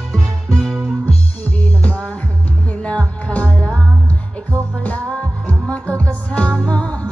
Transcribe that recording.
Hindi naman inakalang ikaw pala ang makakasama.